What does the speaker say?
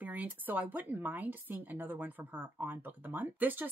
So I wouldn't mind seeing another one from her on Book of the Month. This just